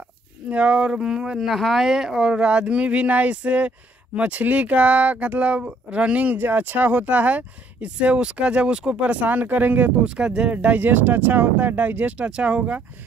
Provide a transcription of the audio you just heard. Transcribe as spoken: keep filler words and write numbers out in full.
और नहाए और आदमी भी नहाए। इससे मछली का मतलब रनिंग अच्छा होता है। इससे उसका जब उसको परेशान करेंगे तो उसका डाइजेस्ट अच्छा होता है, डाइजेस्ट अच्छा होगा।